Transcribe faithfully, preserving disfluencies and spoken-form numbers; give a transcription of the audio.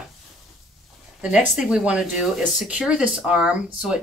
The next thing we want to do is secure this arm so it